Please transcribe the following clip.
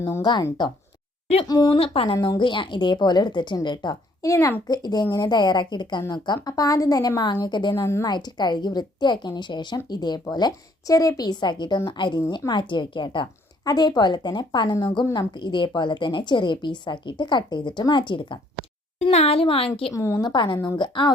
നുങ്കാണ് കേട്ടോ. ഒരു 3 പനനുങ്ക് ഞാൻ ഇതേപോലെ എടുത്തിട്ടുണ്ട് കേട്ടോ. ഇനി നമുക്ക് ഇതെങ്ങനെ തയ്യാറാക്കി എടുക്കാൻ നോക്കാം. അപ്പോൾ ആദ്യം തന്നെ മാങ്ങയ്ക്ക് ഇതേ നന്നായിട്ട് കഴുകി വൃത്തിയാക്കിയതിന് ശേഷം ഇതേപോലെ ചെറിയ പീസാക്കിയിട്ടൊന്ന് അരിഞ്ഞ് മാറ്റി വയ്ക്കുക കേട്ടോ. അതേപോലെ തന്നെ പനനുങ്കും നമുക്ക് ഇതേപോലെ തന്നെ ചെറിയ പീസാക്കിയിട്ട് കട്ട് ചെയ്തിട്ട് മാറ്റിയെടുക്കാം. 4 മാങ്ങയ്ക്ക് 3 പനനുങ്ക് ആ.